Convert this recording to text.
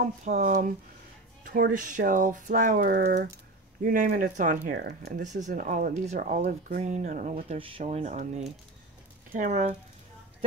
Pom-pom, tortoiseshell, flower, you name it, it's on here. And this is an olive, these are olive green. I don't know what they're showing on the camera.